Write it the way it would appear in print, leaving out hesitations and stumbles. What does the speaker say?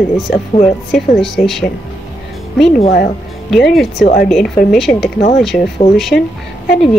Of world civilization. Meanwhile, the other two are the information technology revolution and the